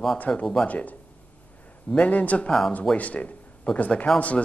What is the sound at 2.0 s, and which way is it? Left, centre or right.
Speech, left.